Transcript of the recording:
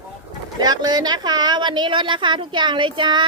เลือกเลยนะคะ วันนี้ลดราคาทุกอย่างเลยจ้า